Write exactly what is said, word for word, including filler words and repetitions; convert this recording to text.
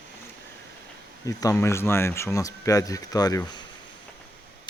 І там ми ж знаємо, що у нас п'ять гектарів.